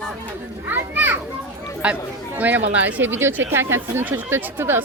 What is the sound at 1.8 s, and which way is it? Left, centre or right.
A man's voice, centre.